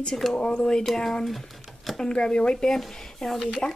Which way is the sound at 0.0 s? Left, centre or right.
Centre.